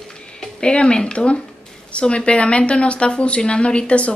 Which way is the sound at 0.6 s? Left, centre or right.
Left.